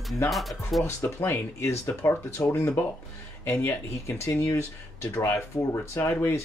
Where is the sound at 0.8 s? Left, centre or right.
Left.